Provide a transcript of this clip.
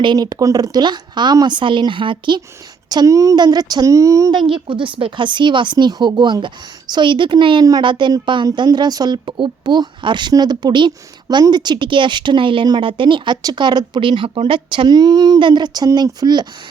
ಏನು ಇಟ್ಕೊಂಡಿರ್ತೀವಲ್ಲ ಆ ಮಸಾಲೆನ ಹಾಕಿ ಚಂದ ಅಂದ್ರೆ ಚಂದಂಗೆ ಕುದಿಸ್ಬೇಕು, ಹಸಿ ವಾಸನೆ ಹೋಗುವಂಗೆ. ಸೊ ಇದಕ್ಕೆ ನಾ ಏನು ಮಾಡತ್ತೇನಪ್ಪ ಅಂತಂದ್ರೆ ಸ್ವಲ್ಪ ಉಪ್ಪು, ಅರ್ಶಿಣದ ಪುಡಿ, ಒಂದು ಚಿಟಿಕೆ ಅಷ್ಟು ನಾ ಇಲ್ಲೇನು ಮಾಡತ್ತೇನೆ ಅಚ್ಚ ಖಾರದ ಪುಡಿನ ಹಾಕ್ಕೊಂಡು ಚಂದ ಅಂದ್ರೆ ಚಂದಂಗೆ ಫುಲ್.